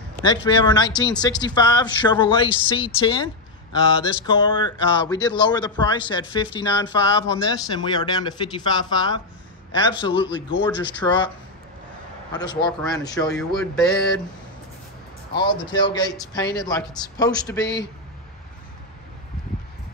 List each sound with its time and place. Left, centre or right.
0.2 s speech: centre
12.3 s speech: centre
13.6 s mantra: centre
15.3 s speech: centre